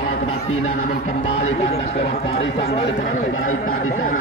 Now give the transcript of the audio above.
Kepada Tina, namun kembali kandas lewat barisan dari para saudara Ita di sana.